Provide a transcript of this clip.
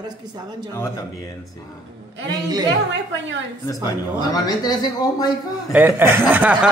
Que usaban Johnny. Ah, también, sí. ¿Era en inglés o en español? En español. Normalmente le dicen, oh my God.